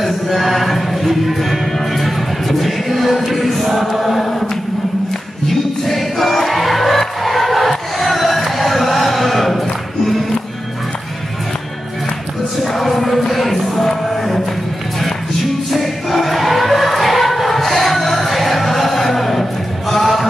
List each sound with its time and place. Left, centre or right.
0.0 s music: centre
5.5 s music: centre
7.0 s crowd: centre
12.7 s music: centre
15.7 s choir: centre
19.9 s music: centre